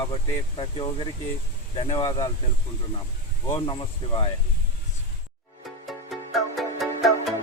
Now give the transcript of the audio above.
కాబట్టి ప్రతి ఒక్కరికి ధన్యవాదాలు తెలుపుకుంటున్నాం. ఓం నమ శివాయ.